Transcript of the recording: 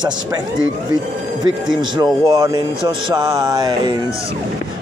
Suspected victims, no warnings or signs.